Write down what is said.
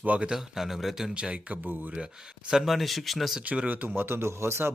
ಸ್ವಾಗತ. ನಾನು ಮೃತ್ಯುಂಜಯ್ ಕಬ್ಬೂರ್. ಸನ್ಮಾನ್ಯ ಶಿಕ್ಷಣ ಸಚಿವರು ಇವತ್ತು ಮತ್ತೊಂದು ಹೊಸ